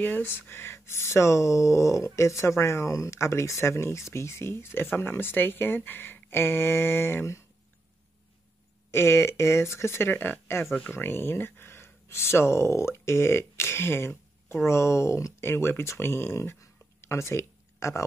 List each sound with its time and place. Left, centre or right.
0.0 s speech: left
8.9 s speech: left
15.4 s speech: left
16.5 s a sound: left